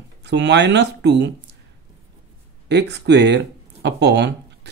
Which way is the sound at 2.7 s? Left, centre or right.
Right.